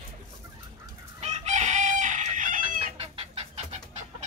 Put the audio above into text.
(no speech)